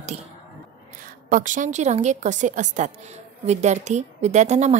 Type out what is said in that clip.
पक्ष्यांची रंगे कसे असतात? विद्यार्थ्यांना.